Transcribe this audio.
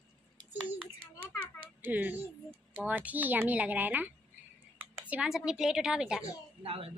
चीज खाना है पापा। बहुत ही यमी लग रहा है ना। शिवांश अपनी प्लेट उठा बेटा।